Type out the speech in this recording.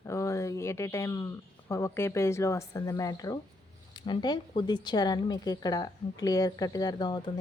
At a time ఒకే పేజ్లో వస్తుంది matter. అంటే కుదిచ్చారని మీకు ఇక్కడ క్లియర్ కట్గా అర్థమవుతుంది.